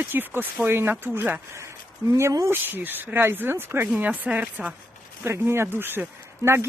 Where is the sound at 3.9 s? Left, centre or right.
Centre.